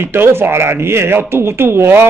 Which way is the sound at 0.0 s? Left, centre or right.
Right.